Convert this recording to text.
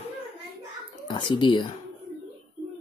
LCD ya.